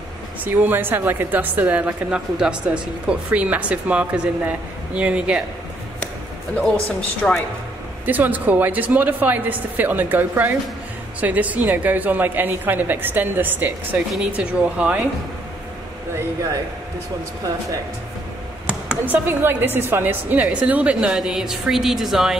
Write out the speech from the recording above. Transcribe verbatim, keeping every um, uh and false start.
So you almost have like a duster there, like a knuckle duster. So you put three massive markers in there and you only get an awesome stripe. This one's cool. I just modified this to fit on a GoPro. So this, you know, goes on like any kind of extender stick. So if you need to draw high, there you go. This one's perfect. And something like this is fun. It's, you know, it's a little bit nerdy. It's three D design.